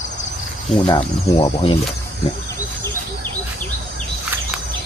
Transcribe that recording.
ฮูน้ำมันฮั่วบ่ ยังไงเนี่ย